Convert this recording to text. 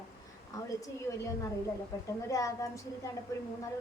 അവൾ ചെയ്യുമല്ലോ എന്നറിയില്ലല്ലോ. പെട്ടെന്നൊരു ആകാംക്ഷയിൽ കണ്ടപ്പോൾ ഒരു 3-4.